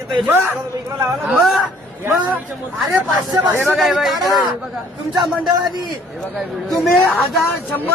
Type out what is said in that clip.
मग अरे 500 500 तरी काढा. तुमच्या मंडळानी तुम्ही 1000 100.